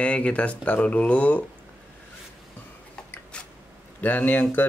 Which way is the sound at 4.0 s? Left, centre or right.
Left.